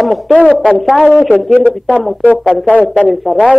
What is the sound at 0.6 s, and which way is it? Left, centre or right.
Speech, right.